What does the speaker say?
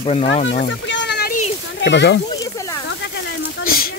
Pues no, no. Se la nariz. ¿Qué pasó?